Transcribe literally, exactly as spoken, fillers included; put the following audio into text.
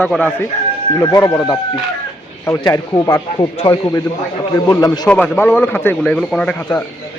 করা আছে, এগুলো বড় বড় দাপ্পি। তারপর চার খোপ, আট খোপ, ছয় খোপ, এই যে আপনাদের বললাম সব আছে। ভালো ভালো খাঁচা এগুলো, এগুলো কোনোটা খাঁচা।